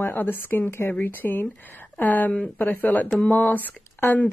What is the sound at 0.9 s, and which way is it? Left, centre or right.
Speech, left.